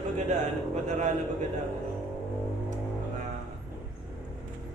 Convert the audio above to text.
Baga daan, nagpadara na baga daan, ano, mga